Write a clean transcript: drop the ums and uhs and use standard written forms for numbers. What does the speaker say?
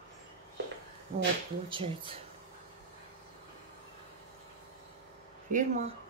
Вот получается. Фирма.